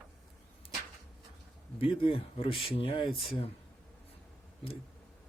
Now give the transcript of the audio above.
Біди розчиняються.